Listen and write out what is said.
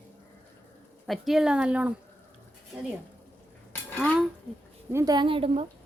പറ്റിയല്ലോ നല്ലോണം. മതിയോ? ആ, ഇനി തേങ്ങ ഇടുമ്പോൾ.